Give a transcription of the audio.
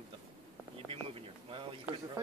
You'd be moving your, well, you couldn't really.